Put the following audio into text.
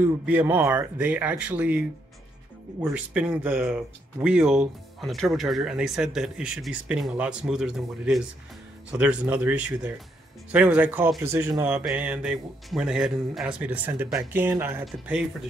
WBMR, they actually were spinning the wheel on the turbocharger, and they said that it should be spinning a lot smoother than what it is. So there's another issue there. So anyways, I called Precision up and they went ahead and asked me to send it back in. I had to pay for the